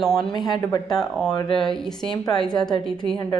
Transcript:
Lawn में है दुपट्टा और ये सेम प्राइस है 3300।